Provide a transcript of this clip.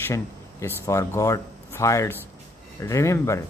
Is for God fires. Remember.